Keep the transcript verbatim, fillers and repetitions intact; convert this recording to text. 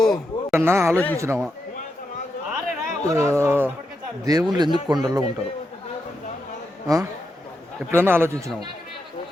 అన్నా ఆలోచించినావా, ఆ, దేవుళ్ళు ఎందుకు కొండల్లో ఉంటారు? ఆ? ఎప్పుడన్నా ఆలోచించినావా?